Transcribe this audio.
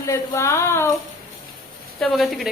Wow, त्या बघा तिकडे.